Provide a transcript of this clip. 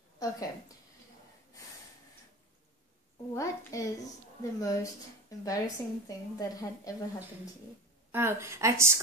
Okay. What is the most embarrassing thing that had ever happened to you? Oh, at school.